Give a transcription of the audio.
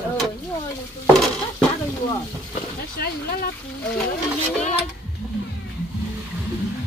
Nhưng mà sao rồi. Sao lá.